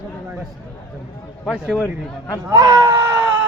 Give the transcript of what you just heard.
500 वरती.